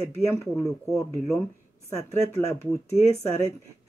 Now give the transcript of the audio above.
C'est bien pour le corps de l'homme. Ça traite la beauté, ça.